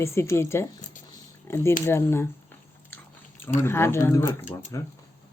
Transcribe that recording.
Recipe এটা, দিল রান্না। হাড় আমার বরফ রান্না। দেবো একটু বরফ।